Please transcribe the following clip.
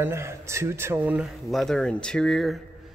Two-tone leather interior.